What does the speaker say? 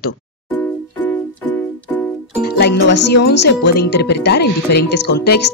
La innovación se puede interpretar en diferentes contextos.